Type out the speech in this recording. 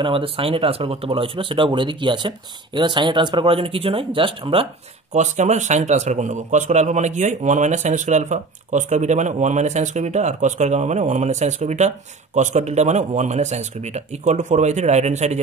আমাদের সাইনে ট্রান্সফার করতে বলা হয়েছিল, সেটাও বলে দিই কী আছে। এখানে সাইনে ট্রান্সফার করার জন্য কিছু নয়, জাস্ট আমরা কসকে আমরা সাইন ট্রান্সফার করে নেবো। Cos square alpha মানে কী হয়? One minus sine square alpha. Cos square beta মানে one minus sine square beta, আর cos square gamma মানে one minus sine square beta, cos square delta মানে one minus sine square beta equal to 4 by 3 right hand সাইডে।